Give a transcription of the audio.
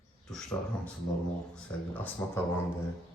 Duşlar hamısı normal səviyyə, asma tavandır.